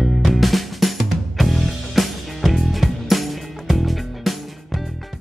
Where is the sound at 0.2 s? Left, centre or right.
Centre.